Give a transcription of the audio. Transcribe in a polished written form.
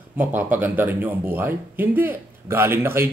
Mapapaganda rin nyo ang buhay? Hindi. Galing na kayo.